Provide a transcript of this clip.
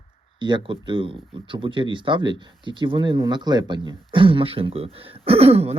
Як от чоботярі ставлять, тільки вони, ну, наклепані машинкою. Вона